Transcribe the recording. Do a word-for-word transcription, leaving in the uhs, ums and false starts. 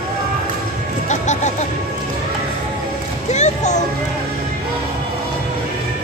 Careful.